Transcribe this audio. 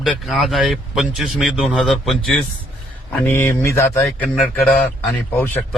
आज आहे 25 मे 2025 आणि मी जात आहे कन्नडकडं आणि पाहू शकता.